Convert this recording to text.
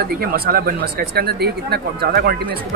देखिए मसाला बन मस्का, इसके अंदर देखिए कितना ज़्यादा क्वांटिटी में इसके।